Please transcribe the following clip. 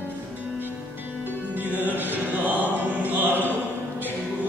Нежданною.